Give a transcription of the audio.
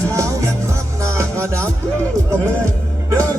เช้ายังค่ำหน้าก็ดำก็เมื่อยเดิน